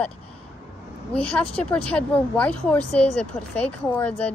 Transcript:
But we have to pretend we're white horses and put fake horns and